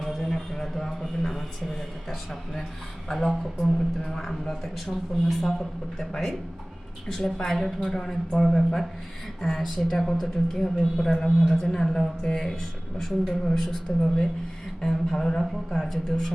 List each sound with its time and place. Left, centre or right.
0.2 s a sound: centre
3.1 s a woman's voice: centre
7.5 s a woman's voice: centre
13.0 s a woman's voice: centre